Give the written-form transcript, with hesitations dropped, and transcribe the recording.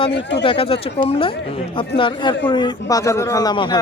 একটু দেখা যাচ্ছে কমলে আপনার এরপরে বাজার ওঠানামা হয়।